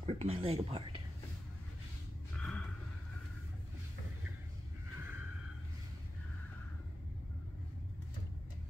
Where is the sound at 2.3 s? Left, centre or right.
Centre.